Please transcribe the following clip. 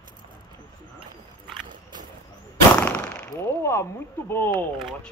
Boa, muito bom.